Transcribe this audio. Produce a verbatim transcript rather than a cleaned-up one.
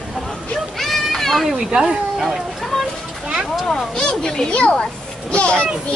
Oh, here we go. Come on. Yeah. Oh, yours.